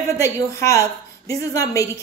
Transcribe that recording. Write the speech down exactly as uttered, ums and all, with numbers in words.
That you have, this is not medication.